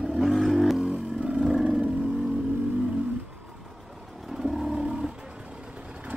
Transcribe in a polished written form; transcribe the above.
(no speech)